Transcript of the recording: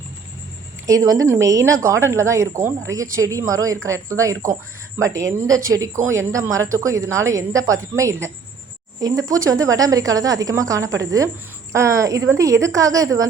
இது வந்து மெயினாக கார்டனில் தான் இருக்கும். நிறைய செடி மரம் இருக்கிற இடத்துல தான் இருக்கும். பட் எந்த செடிக்கும் எந்த மரத்துக்கும் இதனால எந்த பாதிப்புமே இல்லை. இந்த பூச்சி வந்து வட அமெரிக்காவில் தான் அதிகமாக காணப்படுது. இது வந்து எதுக்காக இது வந்து